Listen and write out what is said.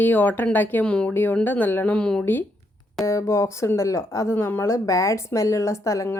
ഈ ഓട്ട ഉണ്ടാക്കിയ മൂടി കൊണ്ട് നല്ലോണം മൂടി ബോക്സ് ഉണ്ടല്ലോ, അത് നമ്മൾ ബാഡ് സ്മെല്ലുള്ള സ്ഥലങ്ങൾ.